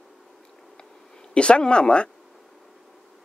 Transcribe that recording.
Isang mama.